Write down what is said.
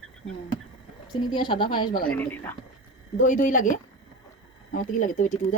চিনি দিয়ে সাদা পায়েস ভালো লাগে, দই দই লাগে। আমার তো কি লাগে তো এটি দুধ।